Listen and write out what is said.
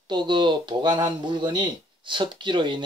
또 그 보관한 물건이 습기로 인해.